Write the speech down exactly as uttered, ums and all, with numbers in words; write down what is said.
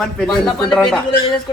పెళ్లి చేసుకుంటారంట.